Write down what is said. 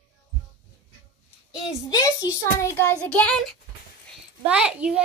Is this? You saw it guys again, but you